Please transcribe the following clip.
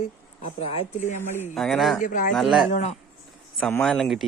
ആ പ്രായത്തിൽ നമ്മൾ അങ്ങനെ നല്ല സമ്മാനം കിട്ടി.